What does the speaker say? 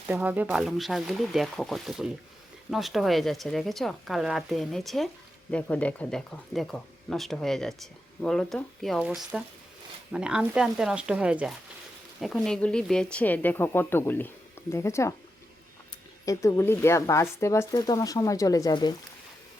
হবে পালং শাকগুলি। দেখো কতগুলি নষ্ট হয়ে যাচ্ছে, দেখেছো? কাল রাতে এনেছে, দেখো দেখো দেখো দেখো, নষ্ট হয়ে যাচ্ছে। বলো তো কী অবস্থা, মানে আনতে আনতে নষ্ট হয়ে যায়। এখন এগুলি বেছে দেখো কতগুলি, দেখেছ? এতগুলি বাছতে বাছতে তো আমার সময় চলে যাবে।